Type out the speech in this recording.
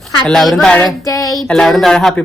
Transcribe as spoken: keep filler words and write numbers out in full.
എല്ലാവരും താഴെ എല്ലാവരും താഴെ ഹാപ്പി.